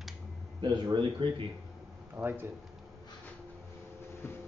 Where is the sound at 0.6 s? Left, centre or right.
Right.